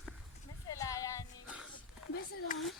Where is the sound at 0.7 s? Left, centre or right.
Centre.